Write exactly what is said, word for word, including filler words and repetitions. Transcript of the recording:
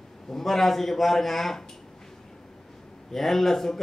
கும்பராசிக்கு பாருங்கள், ஏழில் சுக்கிரன்.